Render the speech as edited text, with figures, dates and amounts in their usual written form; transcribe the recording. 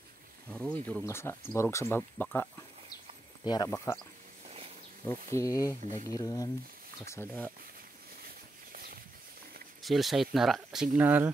Aroy, durong gasa. Barog sa baka. Tiara baka. Okay, lagi run karsada. Cell site nara signal.